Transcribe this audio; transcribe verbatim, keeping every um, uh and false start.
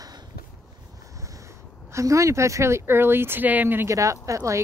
I'm going to bed fairly early today. I'm gonna get up at like